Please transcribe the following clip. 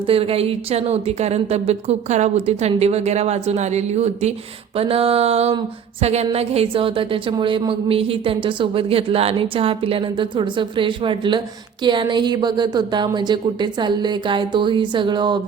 तर काही इच्छा नव्हती, कारण तब्येत खूप खराब होती, थंडी वगैरे वाजून आलेली होती. पण सगळ्यांना घ्यायचा होता, त्याच्यामुळे मग मीही त्यांच्यासोबत घेतला आणि चहा पिल्यानंतर थोडंसं फ्रेश वाटलं. कियानही बघत होता, म्हणजे कुठे चालले काय, तोही सगळं.